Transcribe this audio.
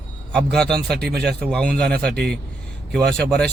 अपघातांसाठी, म्हणजे असं वाहून जाण्यासाठी किंवा अशा बऱ्याच.